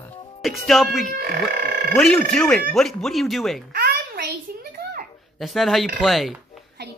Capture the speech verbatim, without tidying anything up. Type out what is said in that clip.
Next up, we... What, what are you doing? What, what are you doing? I'm racing the car. That's not how you play. How do you